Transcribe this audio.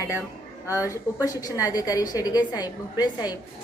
Madam, उपशिक्षणाधिकारी Shedge साहेब, भोपळे साहेब.